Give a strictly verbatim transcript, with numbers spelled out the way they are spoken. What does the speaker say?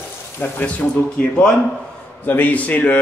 La pression d'eau qui est bonne. Vous avez ici le